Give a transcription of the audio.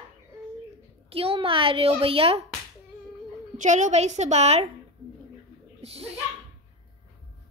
क्यों मार रहे हो भैया? चलो भाई सबार।